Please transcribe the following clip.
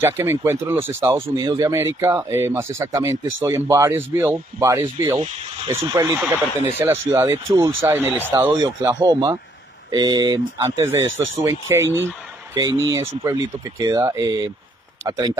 Ya que me encuentro en los Estados Unidos de América, más exactamente estoy en Bartlesville. Bartlesville es un pueblito que pertenece a la ciudad de Tulsa, en el estado de Oklahoma. Antes de esto estuve en Caney. Caney es un pueblito que queda a 30